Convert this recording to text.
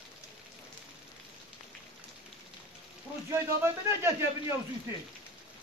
Rûsyayê dame min neketiye binî ew sûsê.